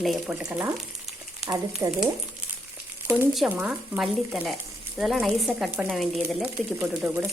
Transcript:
போட்டுக்கலாம். அடுத்தது கொஞ்சமாக மல்லித்தழை. இதெல்லாம் நைஸாக கட் பண்ண வேண்டியதில்லை, தூக்கி போட்டுட்டு கூட.